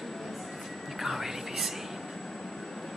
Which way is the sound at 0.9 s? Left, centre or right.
Centre.